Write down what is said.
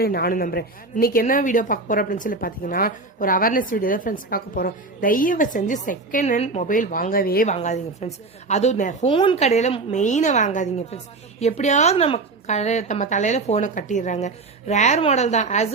நானும் நம்புறேன். இன்னைக்கு என்ன வீடியோ பார்க்க போறோம் அப்படின்னு சொல்லி பார்த்தீங்கன்னா, ஒரு அவேர்னஸ் வீடியோ தான் ஃப்ரெண்ட்ஸ் பார்க்க போறோம். தயவு செஞ்சு second hand mobile வாங்கவே வாங்காதீங்க ஃப்ரெண்ட்ஸ். அதுவும் ஃபோன் கடையில் மெயினாக வாங்காதீங்க ஃப்ரெண்ட்ஸ். எப்படியாவது நம்ம தலையில ஃபோனை கட்டிடுறாங்க. ரேர் மாடல் தான். ஆஸ்.